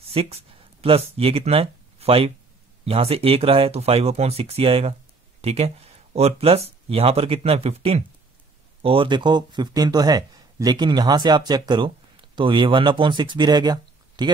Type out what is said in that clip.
6 plus ये कितना है 5, यहाँ से एक रहा है तो 5/6 ही आएगा, ठीक है। और प्लस यहाँ पर कितना है 15, और देखो 15 तो है लेकिन यहां से आप चेक करो तो ये 1/6 भी रह गया, ठीक है।